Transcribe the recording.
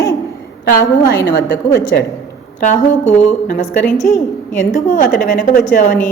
రాహు ఆయన వద్దకు వచ్చాడు. రాహువుకు నమస్కరించి ఎందుకు అతడి వెనుక వచ్చావని